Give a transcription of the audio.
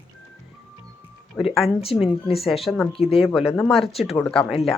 ഒരു 5 മിനിറ്റിന് ശേഷം നമുക്ക് ഇതേപോലെ ഒന്ന് മറിച്ചിട്ട് കൊടുക്കാം എല്ലാം.